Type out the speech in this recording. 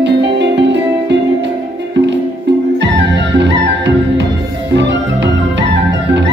(no speech)